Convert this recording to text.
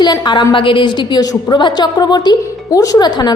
ছিলেন আরামবাগের এসডিপিও সুপ্রভাত চক্রবর্তী, পুরশুড়া থানার।